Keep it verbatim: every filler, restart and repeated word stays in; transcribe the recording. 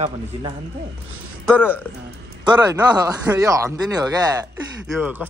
भनेपछि नखानु त। तर तर होइन, यो हन्ते नै हो क्या यो।